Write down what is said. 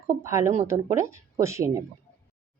খুব ভালো মতন করে কষিয়ে নেব।